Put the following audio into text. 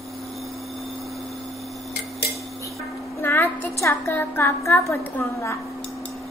நாட்டு சக்கரை காக்கா போட்டுக்கோங்க.